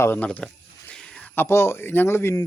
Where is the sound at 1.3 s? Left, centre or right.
Left.